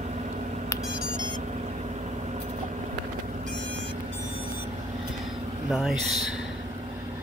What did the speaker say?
Nice.